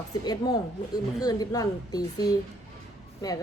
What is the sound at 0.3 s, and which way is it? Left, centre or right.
Speech, centre.